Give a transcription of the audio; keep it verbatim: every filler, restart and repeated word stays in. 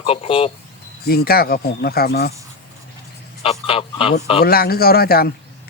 กับหก ยิงเก้ากับหกนะครับเนาะ ครับครับครับ บนบนล่างคือเก่าเนาะอาจารย์